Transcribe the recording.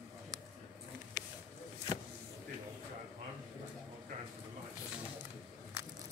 I did, I was going home. I was going to the lake.